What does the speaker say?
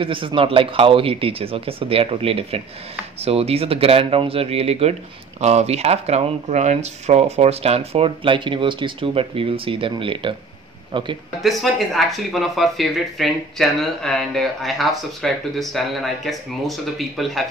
This is not like how he teaches. Okay, so they are totally different. So these are the grand rounds are really good. We have grand rounds for Stanford like universities too, but we will see them later. Okay. This one is actually one of our favorite friend channel, and I have subscribed to this channel, and I guess most of the people have